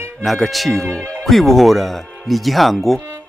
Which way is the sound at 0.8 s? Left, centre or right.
Centre.